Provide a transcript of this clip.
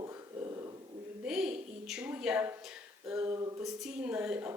У людей, і чому я постійно.